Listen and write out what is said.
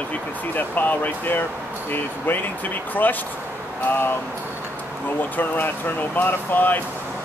As you can see, that pile right there is waiting to be crushed. We'll turn around, turn modified.